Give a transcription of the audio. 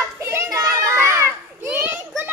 സിന്ദാബാദ്.